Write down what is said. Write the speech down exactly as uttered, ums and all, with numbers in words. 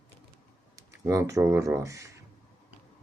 Land Rover var.